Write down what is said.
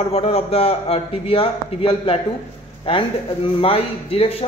Border of the tibial plateau, and my direction.